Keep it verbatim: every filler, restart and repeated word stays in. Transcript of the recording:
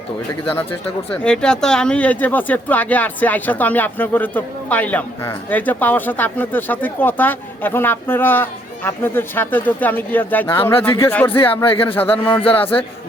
তো এটা কি জানার চেষ্টা করছেন? এটা তো আমি এই যে বাস একটু আগে আসছি, আইসা তো আমি আপনার করে তো পাইলাম। হ্যাঁ। এই যে পাওয়ার সাথে আপনাদের সাথে কথা, এখন আপনারা আপনাদের সাথে যদি আমি গিয়ে যাই। না, আমরা জিজ্ঞেস করছি, আমরা এখানে সাধারণ মানুষ যারা আছে।